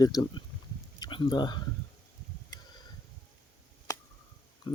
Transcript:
இருக்கும். இந்த.